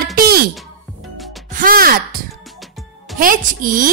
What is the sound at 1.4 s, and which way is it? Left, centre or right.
Speech, right.